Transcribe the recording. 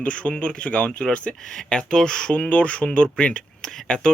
সুন্দর সুন্দর কিছু গাউন চলে আসছে। এত সুন্দর সুন্দর প্রিন্ট, এত।